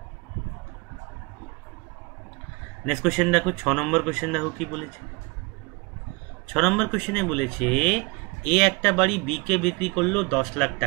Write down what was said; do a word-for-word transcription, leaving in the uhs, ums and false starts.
Next question দেখো, ছ নম্বর question দেখো কি বলেছে। ছ নম্বর কোশ্চেনে বলেছে এ একটা বাড়ি বি কে বিক্রি করলো দশ লাখ টাকা।